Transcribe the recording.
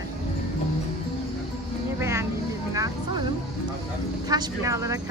Yine beğendiğim bir bina. Sanırım taş binalara.